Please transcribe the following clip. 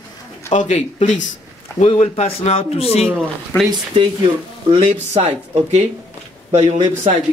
Okay, please. We will pass now to see. Please take your left side, okay? By your left side.